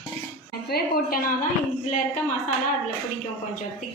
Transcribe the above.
இப்போவே போட்டேன்னா தான் இதில் இருக்க மசாலா அதில் பிடிக்கும் கொஞ்சம்.